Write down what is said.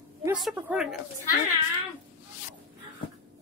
I'm gonna stop recording now. Time.